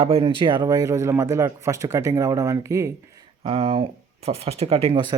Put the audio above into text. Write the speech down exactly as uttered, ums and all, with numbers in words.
యాభై నుంచి అరవై రోజుల మధ్యలో ఫస్ట్ కటింగ్ రావడానికి ఫస్ట్ కటింగ్ వస్తుంది.